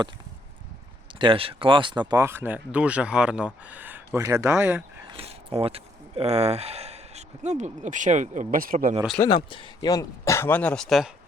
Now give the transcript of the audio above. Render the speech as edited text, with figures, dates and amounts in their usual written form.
Теж класно пахне, дуже гарно виглядає. От, ну, взагалі безпроблемна рослина. І он у мене росте.